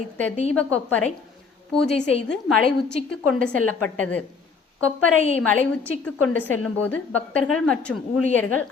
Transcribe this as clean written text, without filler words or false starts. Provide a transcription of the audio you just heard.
தீப கொப்பரை பூஜை செய்து மலை உச்சிக்கு கொண்டு செல்லப்பட்டது. கொப்பரையை மலை உச்சிக்கு கொண்டு செல்லும்போது பக்தர்கள் மற்றும் ஊழியர்கள்